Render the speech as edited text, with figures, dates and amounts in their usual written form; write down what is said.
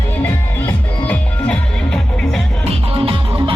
దారి మల్లె. నీతో నాకు.